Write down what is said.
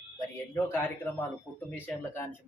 మరి ఎన్నో కార్యక్రమాలు కుట్టు మిషన్ల కానించి.